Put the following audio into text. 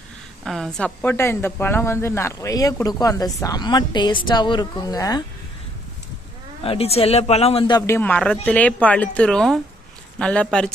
சப்போட்டா இந்த பழம் வந்து நிறைய கொடுக்கும். அந்த செம்ம டேஸ்டாகவும் இருக்குங்க. அப்படி செல்ல பழம் வந்து அப்படியே மரத்திலே பழுத்துரும். நல்லா பறிச்சு.